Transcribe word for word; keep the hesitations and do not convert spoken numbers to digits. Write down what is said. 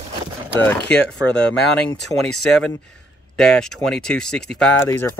The kit for the mounting, twenty-seven dash twenty-two sixty-five. These are